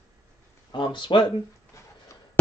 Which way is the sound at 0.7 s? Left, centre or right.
Left.